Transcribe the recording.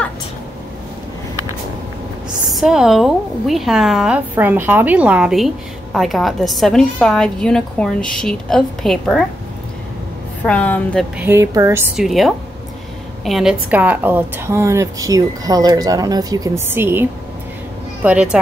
So we have from Hobby Lobby, I got the 75 unicorn sheet of paper from the Paper Studio, and it's got a ton of cute colors. I don't know if you can see, but it's